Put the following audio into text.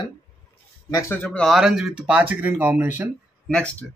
Next వచ్చేప్పుడు orange with పాచి green combination. Next.